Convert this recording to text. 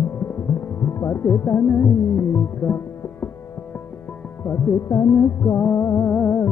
पतितन का।